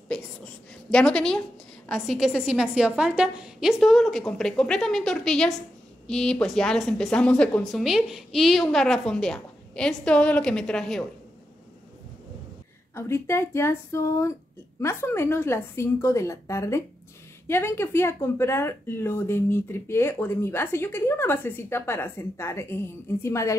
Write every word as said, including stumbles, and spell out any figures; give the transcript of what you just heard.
Pesos. Ya no tenía, así que ese sí me hacía falta. Y es todo lo que compré. Compré también tortillas y pues ya las empezamos a consumir y un garrafón de agua. Es todo lo que me traje hoy. Ahorita ya son más o menos las cinco de la tarde. Ya ven que fui a comprar lo de mi tripié o de mi base. Yo quería una basecita para sentar en, encima de algo.